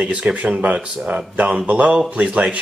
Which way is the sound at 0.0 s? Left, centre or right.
Right.